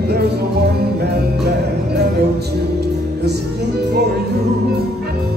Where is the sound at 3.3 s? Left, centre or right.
Right.